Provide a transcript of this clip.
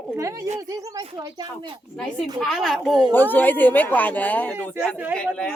ไหนมายืนสิทำไมสวยจังเนี่ย ไหนสินค้าล่ะโอ้ คนสวยถือไม่กวาดเหรอ จะดูที่อันที่แกะแล้ว